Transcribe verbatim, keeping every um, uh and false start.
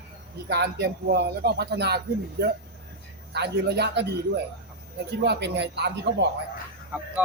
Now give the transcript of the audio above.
มีการเตรียมตัวแล้วก็พัฒนาขึ้นเยอะ การยืนระยะก็ดีด้วยแล้วคิดว่าเป็นไงตามที่เขาบอกไหม ครับก็